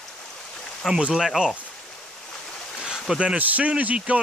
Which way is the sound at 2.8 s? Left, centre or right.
Centre.